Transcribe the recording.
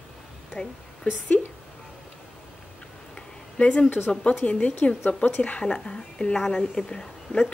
طيب بصي، لازم تظبطي ايديكي وتظبطي الحلقة اللي على الإبرة، لا.